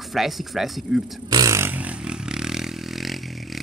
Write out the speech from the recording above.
Fleißig, fleißig übt.